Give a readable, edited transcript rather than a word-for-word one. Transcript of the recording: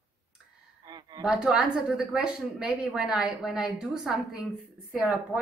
But to answer to the question, maybe when I do something therapeutic,